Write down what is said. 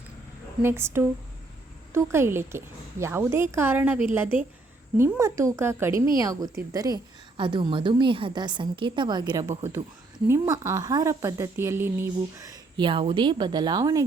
Next ತೂಕ ಇಳಿಕೆ. ಯಾವುದೇ ಕಾರಣವಿಲ್ಲದೆ ನಿಮ್ಮ ತೂಕ ಕಡಿಮೆಯಾಗುತ್ತಿದ್ದರೆ ಅದು ಮಧುಮೇಹದ ಸಂಕೇತವಾಗಿರಬಹುದು. ನಿಮ್ಮ ಆಹಾರ ಪದ್ಧತಿಯಲ್ಲಿ ನೀವು ಯಾವುದೇ ಬದಲಾವಣೆ.